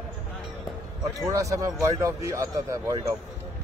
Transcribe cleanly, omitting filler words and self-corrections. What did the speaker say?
और थोड़ा सा मैं वर्ल्ड ऑफ भी आता था, वर्ल्ड ऑफ।